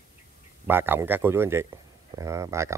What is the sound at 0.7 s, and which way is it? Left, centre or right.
A man's voice, centre.